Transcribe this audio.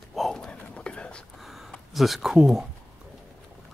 Whoa, Landon, look at this. This is cool.